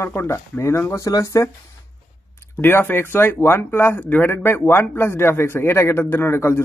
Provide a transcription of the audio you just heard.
কোনটা? মেইন অঙ্ক ছিল হচ্ছে d of x y one plus divided by one plus d of x y, এটা greater than equal 0।